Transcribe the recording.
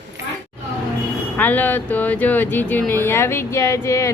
હાલો, તો જો જીજુને આવી ગયા છે.